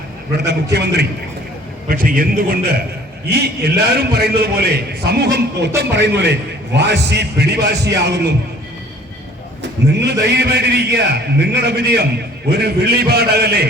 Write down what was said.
ഇവിടുത്തെ മുഖ്യമന്ത്രി. പക്ഷെ എന്തുകൊണ്ട് ഈ എല്ലാവരും പറയുന്നത് പോലെ, സമൂഹം മൊത്തം പറയുന്ന പോലെ വാശി പിടിവാശിയാകുന്നു? നിങ്ങൾ ധൈര്യമായിട്ടിരിക്കുക. നിങ്ങളുടെ വിജയം ഒരു വിളിപാടകലെ.